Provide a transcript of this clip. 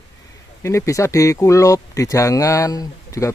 Ini bisa dikulup, dijangan juga.